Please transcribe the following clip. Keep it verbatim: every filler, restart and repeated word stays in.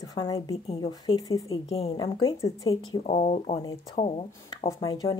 To finally be in your faces again. I'm going to take you all on a tour of my journey.